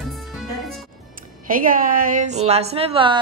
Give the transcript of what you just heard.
Hey guys, last time I vlogged.